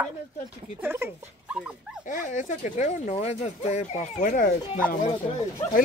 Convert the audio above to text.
Está chiquitito. Sí. Esa que traigo no, esa está para afuera, es nada más. Ahí.